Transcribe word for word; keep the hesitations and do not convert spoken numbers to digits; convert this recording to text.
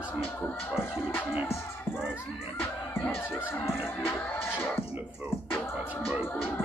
Coke, five kilos in it, buy some Not just some on the video, shot to the floor, five somebody go.